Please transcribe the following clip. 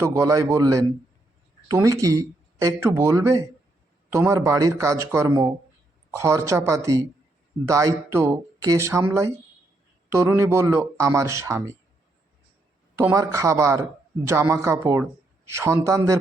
গলায় বললেন, তুমি কি একটু বলবে তোমার বাড়ির কাজকর্ম, খরচাপাতি, দায়িত্ব কে সামলায়? তরুণী বলল, আমার স্বামী। তোমার খাবার, জামা কাপড়, সন্তানদের।